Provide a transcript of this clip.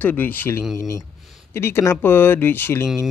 Duit syiling ini. Jadi kenapa duit syiling ini?